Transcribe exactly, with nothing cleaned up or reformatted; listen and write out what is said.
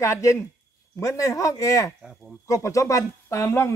กาศเย็นเหมือนในห้องแอร์ ครับผม กบผสมพันธุ์ตามร่อง